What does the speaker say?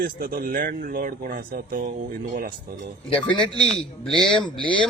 दिसता तो land Lord कोण आसा तो इन्वॉल्व आसतलो? Definitely blame.